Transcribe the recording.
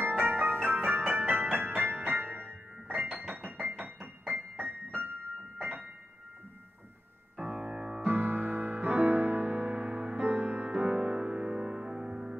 (no speech)